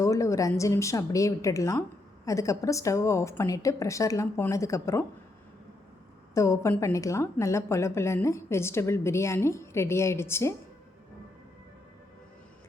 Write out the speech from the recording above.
ஸ்டவ்வில் ஒரு 5 நிமிஷம் அப்படியே விட்டுடலாம். அதுக்கப்புறம் ஸ்டவ்வை ஆஃப் பண்ணிவிட்டு ப்ரெஷர்லாம் போனதுக்கப்புறம் இதை ஓப்பன் பண்ணிக்கலாம். நல்லா பொல பொலன்னு வெஜிடபிள் பிரியாணி ரெடி ஆகிடுச்சு.